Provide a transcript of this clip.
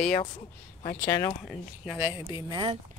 Video for my channel, and now that he'll be mad.